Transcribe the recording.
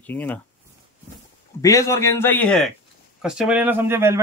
देखेंगे ना। Base organza ही है, कस्टमर ये ना समझे वेलवेट।